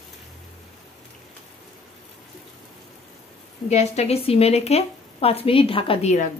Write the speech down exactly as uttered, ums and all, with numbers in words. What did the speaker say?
গ্যাসটাকে সিমে রেখে পাঁচ মিনিট ঢাকা দিয়ে রাখবো।